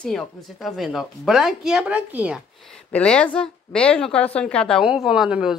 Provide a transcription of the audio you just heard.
Assim, ó, como você tá vendo, ó. Branquinha, branquinha. Beleza? Beijo no coração de cada um. Vão lá nos meus